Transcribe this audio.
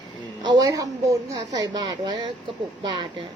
เอาไว้ทำบุญค่ะ ใส่บาตรไว้กระปุกบาตรเนี่ย